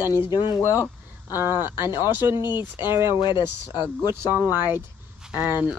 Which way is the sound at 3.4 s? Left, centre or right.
Right.